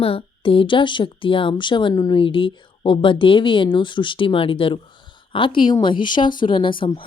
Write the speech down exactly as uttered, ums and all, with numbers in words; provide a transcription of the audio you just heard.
ತೇಜಃಶಕ್ತಿಯ ಅಂಶವನ್ನು ನೀಡಿ ಒಬ್ಬ ದೇವಿಯನ್ನು ಸೃಷ್ಟಿ ಮಾಡಿದರು. ಆಕೆಯು ಮಹಿಷಾಸುರನ ಸಂಹಾರ.